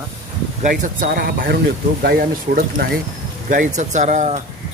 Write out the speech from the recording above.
गाईचा चारा हा बाहेरून येतो, गाई आम्ही सोडत नाही. गाईचा चारा.